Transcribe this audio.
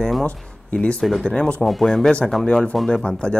Y listo, y lo tenemos. Como pueden ver, se ha cambiado el fondo de pantalla.